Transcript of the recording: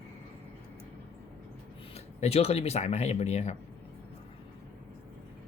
ในชุดเขาจะมีสายมาให้อย่างแบบนี้นะครับ